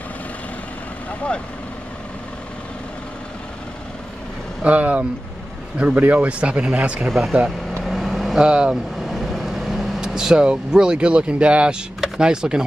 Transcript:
How much? Everybody always stopping and asking about that. So really good looking dash, nice looking.